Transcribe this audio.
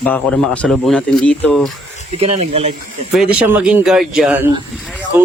Baka ko na makasalubong natin dito. Hindi ka na nagla-live. Pwede siya maging guardian. Kung